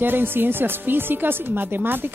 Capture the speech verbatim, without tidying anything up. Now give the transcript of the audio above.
En Ciencias Físicas y Matemáticas.